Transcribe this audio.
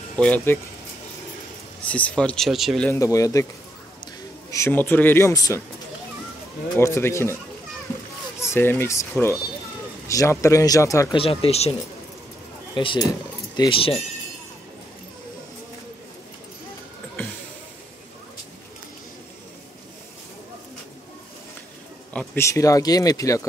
Boyadık. Sis far çerçevelerini de boyadık. Şu motoru veriyor musun? Evet. Ortadakini. SMX Pro. Jantları ön jant, arka jant değişeceksin. Değişeceksin. 61 AG mi plaka?